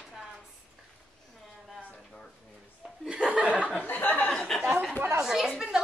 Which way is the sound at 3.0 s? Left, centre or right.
Right.